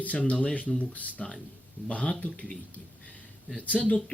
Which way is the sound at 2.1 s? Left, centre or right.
Left.